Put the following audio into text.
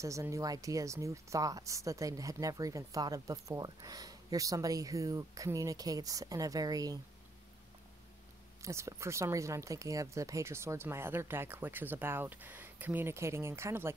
And new ideas, new thoughts that they had never even thought of before. You're somebody who communicates in a very, for some reason I'm thinking of the Page of Swords in my other deck, which is about communicating in kind of like